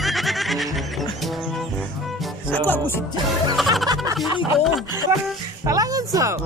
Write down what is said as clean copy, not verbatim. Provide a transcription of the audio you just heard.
Aku sadja. Dili ko. Talangan sa.